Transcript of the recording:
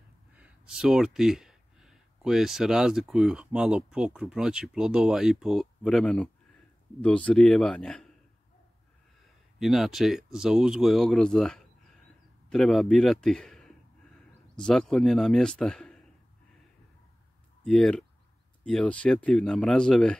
Sorti koje se razlikuju malo po krupnoći plodova i po vremenu dozrijevanja. Inače, za uzgoj grozda treba birati zaklonjena mjesta jer je osjetljiv na mrazeve.